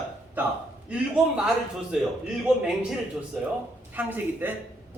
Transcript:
자, 일곱 말을 줬어요. 일곱 맹세를 줬어요. 창세기 때.